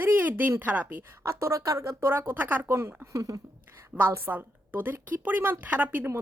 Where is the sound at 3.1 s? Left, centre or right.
Right.